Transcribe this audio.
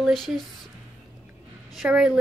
Delicious Strawberry.